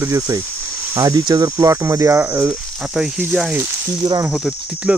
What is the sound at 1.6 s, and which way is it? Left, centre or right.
Cricket, right.